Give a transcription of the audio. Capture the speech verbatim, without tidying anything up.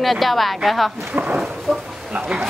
Cho bà kìa thôi.